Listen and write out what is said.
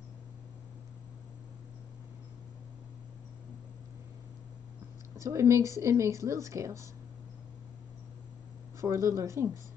So it makes little scales for littler things.